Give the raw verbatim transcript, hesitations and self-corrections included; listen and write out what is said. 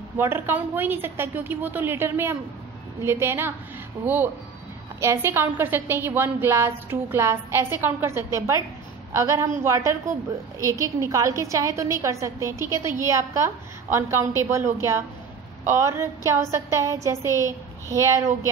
Water count हो ही नहीं सकता क्योंकि वो तो लीटर में हम लेते हैं ना, वो ऐसे काउंट कर सकते हैं कि one glass, to glass ऐसे काउंट कर सकते हैं, बट अगर हम वाटर को एक एक निकाल के चाहें तो नहीं कर सकते हैं, ठीक है। तो ये आपका अनकाउंटेबल हो गया। और क्या हो सकता है, जैसे हेयर हो गया।